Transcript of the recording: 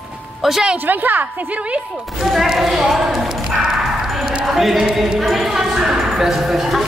Ô, gente, vem cá. Vocês viram isso? Vem, vem, vem. Fecha, fecha.